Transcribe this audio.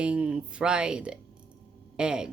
Fried egg.